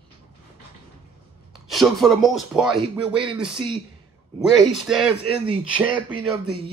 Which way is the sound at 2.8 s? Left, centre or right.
Centre.